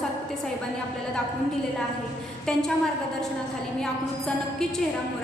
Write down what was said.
सातपुते साहेबांनी आपल्याला दाखवून दिलेला आहे. त्यांच्या मार्गदर्शनाखाली मी अकलूजचा नक्कीच चेहरा मोहरा.